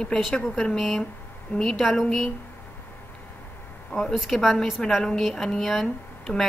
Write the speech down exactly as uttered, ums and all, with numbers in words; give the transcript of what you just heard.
Pressure cooker में meet डालूंगी और उसके बाद मैं इसमें डालूंगी अनियन, टोमेटो।